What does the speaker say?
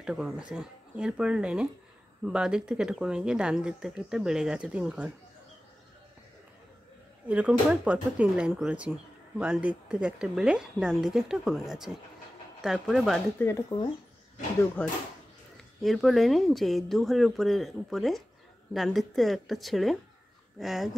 একটা কমে গেছে। এরপরের লাইনে বাঁ দিক থেকে একটা কমে গিয়ে ডান দিক থেকে একটা বেড়ে গেছে, 3 ঘর। এরকম করে পরপর 3 লাইন করেছি। বাঁ দিক থেকে একটা বেড়ে ডান দিকে একটা কমে গেছে, তারপরে বাঁ দিক থেকে একটা কমে 2 ঘর। এরপর লাইনে যে 2 ঘরের উপরে ডান দিক থেকে একটা ছেড়ে 1।